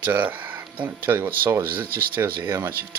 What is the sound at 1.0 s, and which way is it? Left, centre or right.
Speech, right.